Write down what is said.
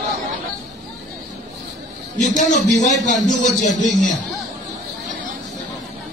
You cannot be Wiper and do what you are doing here.